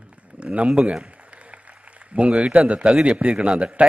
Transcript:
நம்புங்க. உங்ககிட்ட அந்த தகுதி எப்படி இருக்குன்னா, அந்த.